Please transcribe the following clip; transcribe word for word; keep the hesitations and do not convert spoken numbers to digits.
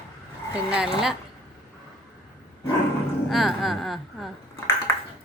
പിന്നല്ല. ആ ആ ആ ആ.